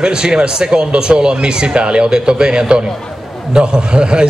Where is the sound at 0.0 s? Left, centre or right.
Right.